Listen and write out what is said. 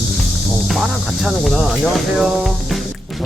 바랑 같이 하는구나. 안녕하세요.